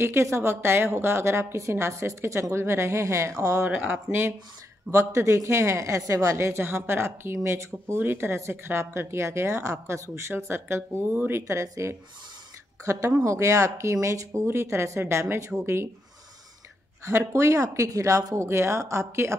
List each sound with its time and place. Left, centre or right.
0.0 s speech: right
3.6 s speech: right
4.9 s speech: right
11.4 s speech: right
17.0 s speech: right